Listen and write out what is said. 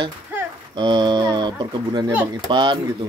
Perkebunannya Bang Ipan gitu.